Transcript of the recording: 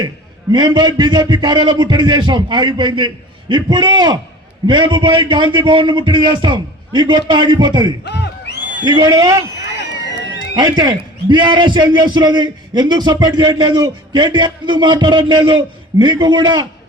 మేము పోయి బీజేపీ కార్యాలయం ముట్టడి చేసాం, ఆగిపోయింది. ఇప్పుడు మేము పోయి గాంధీ భవన్ ముట్టడి చేస్తాం, ఈ గొడవ ఆగిపోతుంది. ఈ గొడవ అయితే బీఆర్ఎస్ ఏం చేస్తున్నది? ఎందుకు సపోర్ట్ చేయట్లేదు? కేటీఆర్ ఎందుకు మాట్లాడట్లేదు? నీకు కూడా.